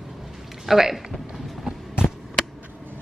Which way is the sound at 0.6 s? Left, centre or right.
Centre.